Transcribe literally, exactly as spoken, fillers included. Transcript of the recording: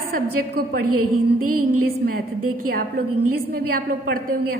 Subject को पढ़िए, Hindi, English, math. देखिए आप लोग इंग्लिश में भी आप लोग पढ़ते होंगे।